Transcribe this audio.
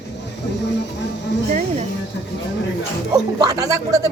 জানি না। ও বাতাসা কুড়াতে।